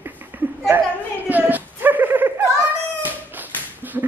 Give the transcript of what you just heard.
ഞാൻ കണ്ണെഴുതി.